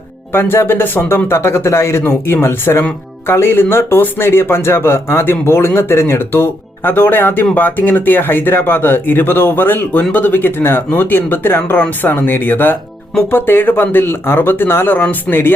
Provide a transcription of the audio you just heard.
പഞ്ചാബിന്റെ സ്വന്തം തട്ടകത്തിലായിരുന്നു ഈ മത്സരം. കളിയിൽ ഇന്ന് ടോസ് നേടിയ പഞ്ചാബ് ആദ്യം ബോളിംഗ് തിരഞ്ഞെടുത്തു. അതോടെ ആദ്യം ബാറ്റിംഗിനെത്തിയ ഹൈദരാബാദ് 20 ഓവറിൽ 9 വിക്കറ്റിന് 182 റൺസാണ് നേടിയത്. 37 പന്തിൽ 64 റൺസ് നേടിയ